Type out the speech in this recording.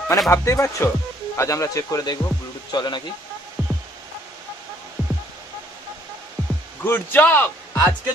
মানে ভাবতেই পারছো? আজ আমরা চেক করে দেখবো ব্লুটুথ চলে নাকি। গুড জব, আজকে।